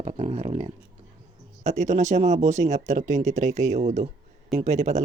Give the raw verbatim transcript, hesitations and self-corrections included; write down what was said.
Tapat ng araw na yan. At ito na siya, mga bossing, after twenty-three K Odo. Yung pwede pa talaga.